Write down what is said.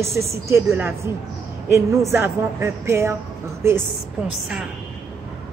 Nécessités de la vie. Et nous avons un Père responsable.